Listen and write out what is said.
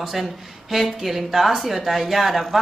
Sen hetki, eli niitä asioita ei jäädä.